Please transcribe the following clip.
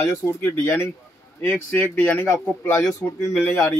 Palazzo suit की designing एक से एक डिजाइनिंग आपको प्लाजो सूट भी मिलने जा रही है।